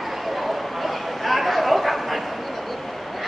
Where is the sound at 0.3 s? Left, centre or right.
Centre.